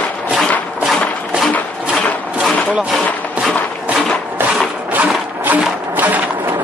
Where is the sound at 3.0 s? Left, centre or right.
Left.